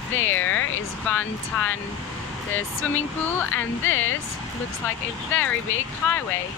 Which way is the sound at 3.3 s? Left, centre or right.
Centre.